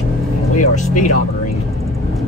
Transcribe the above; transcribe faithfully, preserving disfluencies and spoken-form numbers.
We are speedometering.